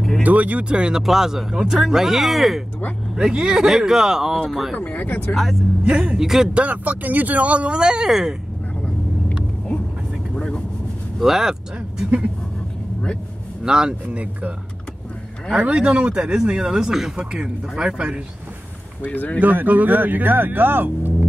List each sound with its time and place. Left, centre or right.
0.2 s speech: right; by 4.7 s centre
4.7 s speech: left
5.3 s speech: centre
5.9 s speech: centre
6.1 s speech: centre
6.5 s speech: right; by 8.4 s centre
8.8 s vehicle: centre
11.1 s speech: centre
13.7 s speech: centre
15.5 s speech: centre
19.0 s speech: left
19.4 s speech: right